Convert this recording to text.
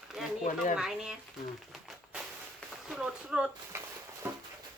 แต่อันนี้ต้องหลายแน่ ชูรส ชูรส